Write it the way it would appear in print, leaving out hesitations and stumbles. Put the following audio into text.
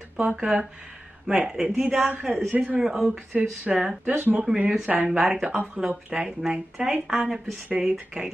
Te pakken. Maar ja, die dagen zitten er ook tussen. Dus mocht je benieuwd zijn waar ik de afgelopen tijd mijn tijd aan heb besteed, kijk.